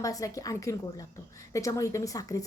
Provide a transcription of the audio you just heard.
असला की आणखीन गोड लागतो, त्याच्यामुळे इथं मी साखरेचा.